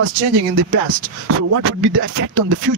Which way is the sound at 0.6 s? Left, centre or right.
Right.